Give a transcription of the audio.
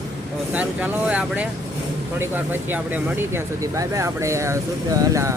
તો સારું, ચાલો હવે આપણે થોડીક વાર પછી આપણે મળી, ત્યાં સુધી બાય બાય. આપણે શુદ્ધ.